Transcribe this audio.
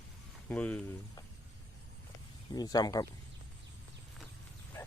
มือ มีซ้ำครับ